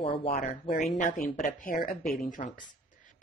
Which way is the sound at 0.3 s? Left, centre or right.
Left.